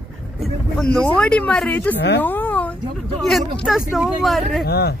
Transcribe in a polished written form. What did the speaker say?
ನೋಡಿ ಮಾರ್ರೆ, ಇದು ಸ್ನೋ, ಎಂತ ಸ್ನೋ ಮಾರ್ರೆ.